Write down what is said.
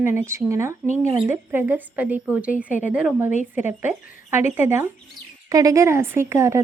நினச்சிங்கன்னா நீங்கள் வந்து பிரகஸ்பதி பூஜை செய்கிறது ரொம்பவே சிறப்பு. அடுத்ததாக கடகராசிக்காரர்.